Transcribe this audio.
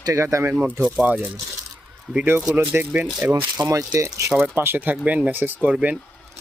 টাকা দামের মধ্যেও পাওয়া যাবে। ভিডিওগুলো দেখবেন এবং সময়তে সবাই পাশে থাকবেন, মেসেজ করবেন।